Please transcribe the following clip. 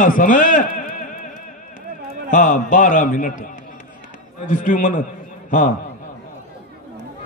समय हाँ 12 मिनट जिसकी उम्र हाँ।